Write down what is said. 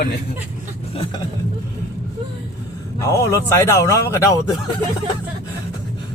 เอารถสายเดาเนาะมันก็เดาตัว